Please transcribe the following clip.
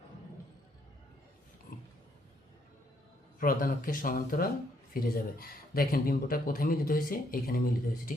প্রধান অক্ষের সমান্তরাল ফিরে যাবে। দেখেন বিম্বটা কোথায় মিলিত হয়েছে, এখানে মিলিত হয়েছে, ঠিক।